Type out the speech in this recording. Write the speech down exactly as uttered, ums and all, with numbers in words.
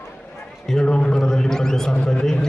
ಎರಡು ಅಂಕಣದಲ್ಲಿ ಪಂದ್ಯ ಸಾಗ್ತಾ ಇದೆ.